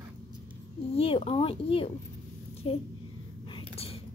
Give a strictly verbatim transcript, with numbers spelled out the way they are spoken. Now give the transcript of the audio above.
You. I want you. Okay. Alright.